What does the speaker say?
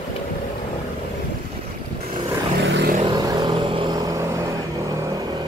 (no speech)